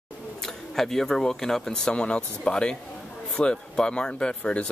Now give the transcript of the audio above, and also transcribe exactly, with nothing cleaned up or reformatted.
Have you ever woken up in someone else's body? Flip by Martin Bedford is a